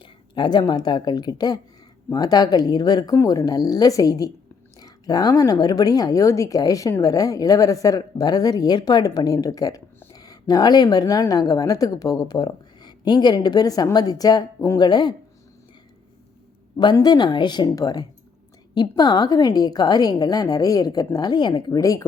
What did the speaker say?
ராஜமாதாக்கள் கிட்ட, மாதாக்கள் இருவருக்கும் ஒரு நல்ல செய்தி. ராமனை மறுபடியும் அயோத்திக்கு அழைச்சின்னு வர இளவரசர் பரதர் ஏற்பாடு பண்ணின்னு இருக்கார். நாளை மறுநாள் நாங்கள் வனத்துக்கு போக போகிறோம். நீங்கள் ரெண்டு பேரும் சம்மதிச்சா உங்களை வந்து நான் அழைச்சின்னு போகிறேன். இப்போ ஆக வேண்டிய காரியங்கள்லாம் நிறைய இருக்கிறதுனால எனக்கு விடை.